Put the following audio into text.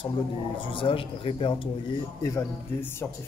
Des usages répertoriés et validés scientifiquement.